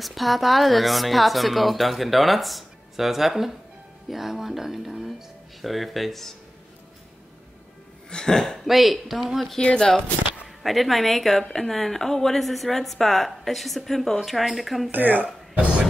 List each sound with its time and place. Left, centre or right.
0.0 s a woman's voice: centre
8.1 s speech: centre
8.6 s a woman's voice: centre
9.8 s speech: centre
10.4 s a woman's voice: centre
14.9 s speech: right
15.5 s speech: right